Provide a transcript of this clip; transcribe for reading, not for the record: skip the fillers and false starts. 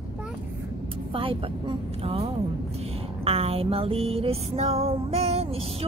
Five. Five. Oh. I'm a little snowman.